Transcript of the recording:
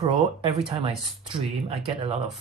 Pro, every time I stream, I get a lot of